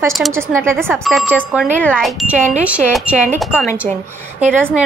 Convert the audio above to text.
First time చూస్తున్నట్లయితే subscribe చేసుకోండి, like చేయండి, షేర్ చేయండి, కామెంట్ చేయండి. ఈరోజు నేను